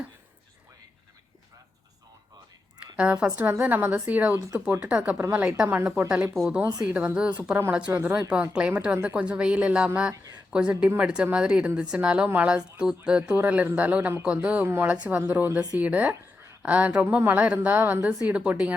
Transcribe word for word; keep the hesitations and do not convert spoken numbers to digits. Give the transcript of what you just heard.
First வந்து நம்ம அந்த சீடை உதுத்து போட்டுட்டு அதுக்கப்புறமா லைட்டாக மண் போட்டாலே போதும், சீடு வந்து சூப்பராக முளைச்சி வந்துடும். இப்போ கிளைமேட் வந்து கொஞ்சம் வெயில் இல்லாமல் கொஞ்சம் டிம் அடித்த மாதிரி இருந்துச்சுனாலும் மழை தூ தூறல் இருந்தாலும் நமக்கு வந்து முளைச்சி வந்துடும் இந்த சீடு. ரொம்ப மழை இருந்தால் வந்து சீடு போட்டிங்கன்னா.